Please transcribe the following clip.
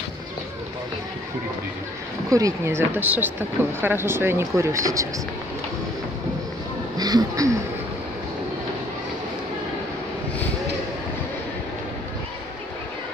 Курить нельзя. Курить нельзя. Да что ж такое? Хорошо, что я не курю сейчас.